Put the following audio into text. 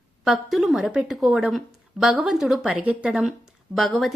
భక్తులు మొరపెట్టుకోవడం, భగవంతుడు పరిగెత్తడం, భగవతి.